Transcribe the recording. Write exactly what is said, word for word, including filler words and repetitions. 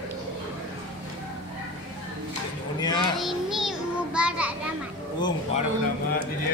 Hari ini Mubarak Rahmat. Oh, Mubarak Rahmat ni dia.